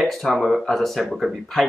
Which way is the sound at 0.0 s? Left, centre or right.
Centre.